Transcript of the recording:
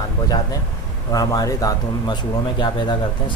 पहुँचाते हैं और हमारे दांतों में, मसूड़ों में क्या पैदा करते हैं?